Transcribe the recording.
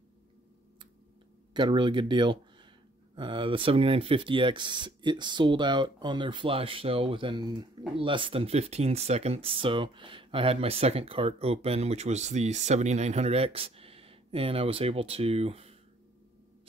Got a really good deal. The 7950X, it sold out on their flash sale within less than 15 seconds. So I had my second cart open, which was the 7900X, and I was able to